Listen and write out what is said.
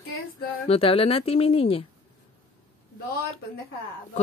¿Qué es Dor? No te hablan a ti, mi niña. Dor, pendeja. Dor.